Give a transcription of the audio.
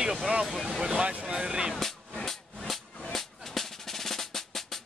Figo, però non puoi mai suonare il riff.